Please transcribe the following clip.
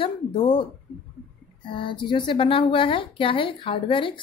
दो चीज़ों से बना हुआ है। क्या है? एक हार्डवेयर, एक।